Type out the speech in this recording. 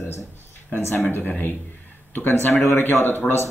तरह से। कंसाइनमेंट तो खैर है ही। तो कंसाइनमेंट वगैरह क्या होता है, थोड़ा।